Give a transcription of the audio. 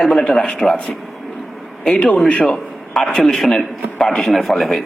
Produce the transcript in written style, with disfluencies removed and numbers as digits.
বলে একটা রাষ্ট্র আছে। এইটা 1948 সনের পার্টিশনের ফলে হয়েছে।